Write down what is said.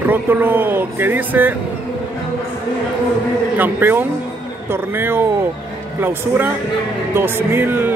Rótulo que dice campeón torneo clausura 2000.